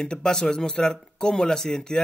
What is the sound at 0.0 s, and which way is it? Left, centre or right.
A man's voice, centre.